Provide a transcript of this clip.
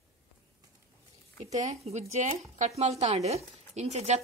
ಇತ್ತೆ ಗುಜ್ಜೆ ಕಟ್ ಮಲ್ತಾಂಡ್ ಇಂಚ.